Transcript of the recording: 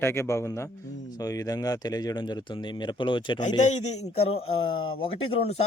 అటాకే బాగుందా? సో ఈ విధంగా తెలియజేయడం జరుగుతుంది. మిరపలో వచ్చేటువంటి అయితే ఇది ఇంకా ఒకటికి రెండు సార్లు.